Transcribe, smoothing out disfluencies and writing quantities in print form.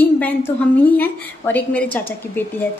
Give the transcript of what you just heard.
3 बहन तो हम ही हैं और एक मेरे चाचा की बेटी है।